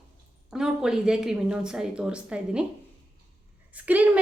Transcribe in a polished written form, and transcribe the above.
ನೋಡ್ಕೊಳ್ಳಿ, ಇದೇ ಕ್ರೀಮ್ ಇನ್ನೊಂದು ಸಾರಿ ತೋರಿಸ್ತಾ ಇದ್ದೀನಿ ಸ್ಕ್ರೀನ್.